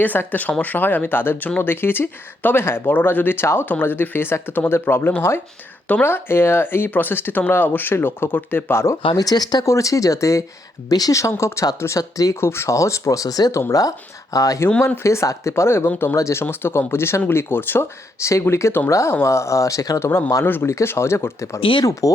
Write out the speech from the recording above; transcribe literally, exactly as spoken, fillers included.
Face আঁকতে সমস্যা হয়, আমি তাদের জন্য দেখিয়েছি। তবে হ্যাঁ, বড়রা যদি চাও, তোমরা যদি ফেস আঁকতে তোমাদের প্রবলেম হয়, তোমরা এই প্রসেসটি তোমরা অবশ্যই লক্ষ্য করতে পারো। আমি চেষ্টা করেছি যাতে বেশি সংখ্যক ছাত্রছাত্রী খুব সহজ প্রসেসে তোমরা হিউম্যান ফেস আঁকতে পারো এবং তোমরা যে সমস্ত কম্পোজিশনগুলি করছো সেগুলিকে তোমরা সেখানে তোমরা মানুষগুলিকে সহজে করতে পারো। এর উপর।